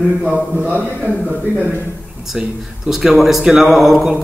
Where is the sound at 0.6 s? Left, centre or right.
Right.